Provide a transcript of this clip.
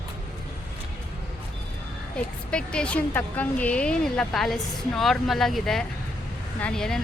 Expectation ತಕ್ಕಂಗೆ ಏನಿಲ್ಲ, palace normal ಆಗಿದೆ. ನಾನು ಏನೇನು.